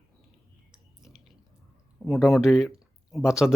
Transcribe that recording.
মোটামুটি বাচ্চাদের।